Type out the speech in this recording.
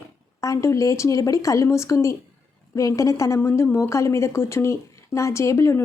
అంటూ లేచి నిలబడి కళ్ళు మూసుకుంది. వెంటనే తన ముందు మోకాళ్ళ మీద కూర్చుని నా జేబులో.